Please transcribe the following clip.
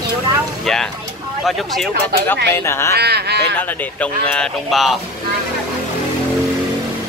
Dạ. Có chút xíu có cái góc bên nè hả? Bên đó là để trồng bò.